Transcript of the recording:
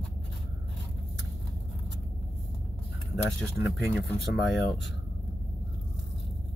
That's just an opinion from somebody else.